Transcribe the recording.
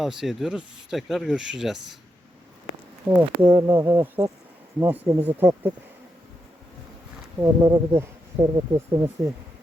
Tavsiye ediyoruz. Tekrar görüşeceğiz. Evet değerli arkadaşlar, maskemizi taktık. Arılara bir de şerbet beslemesi.